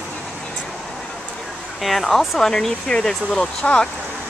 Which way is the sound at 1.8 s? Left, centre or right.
Centre.